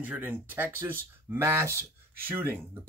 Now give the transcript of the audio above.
Injured in Texas mass shooting. The